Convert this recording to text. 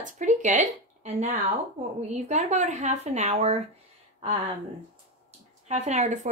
That's pretty good. And now you've got about half an hour to